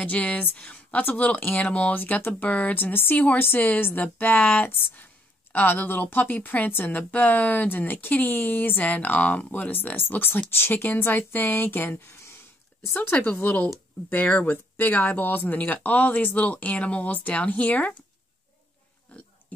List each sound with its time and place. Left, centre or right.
0.0 s a woman's voice: left
2.7 s a woman's voice: left
3.9 s a woman's voice: left
6.7 s speech: left
7.0 s a woman's voice: left
7.7 s a woman's voice: left
8.8 s speech: left
9.9 s speech: left
13.1 s speech: left
13.4 s a woman's voice: left
19.1 s speech: left